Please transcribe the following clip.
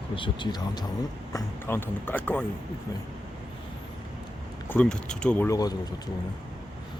그래서 저쪽 다운타운도 깔끔하게 이쁘네. 구름이 다 저쪽으로 몰려가지고 저쪽은.